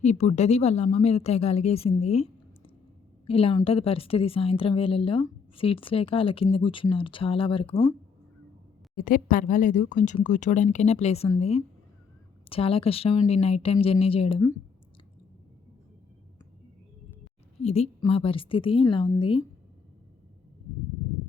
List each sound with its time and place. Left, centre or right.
0.0 s a woman's voice: left
9.0 s a woman's voice: left
17.6 s a woman's voice: left